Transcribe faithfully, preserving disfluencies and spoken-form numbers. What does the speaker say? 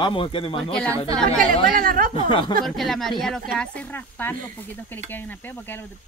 Vamos, que de más noche. Porque la, la Porque le huele la ropa. Porque la María lo que hace es raspar los poquitos que le quedan en la piel, porque los